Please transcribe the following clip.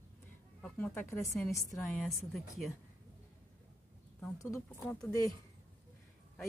Olha como tá crescendo estranha essa daqui, ó. Então, tudo por conta de...